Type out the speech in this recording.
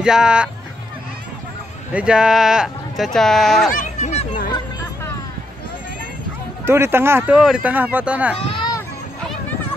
Eja. Eja, Caca. Tuh di tengah tuh, di tengah foto nak.